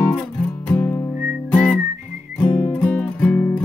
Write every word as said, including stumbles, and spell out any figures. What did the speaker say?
(no speech)